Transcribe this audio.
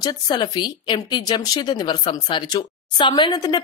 Salafi, MT Jamsheed എന്നിവർ സംസാരിച്ചു. സമ്മേളനത്തിന്റെ